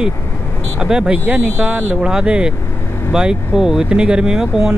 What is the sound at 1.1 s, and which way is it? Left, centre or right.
Speech, right.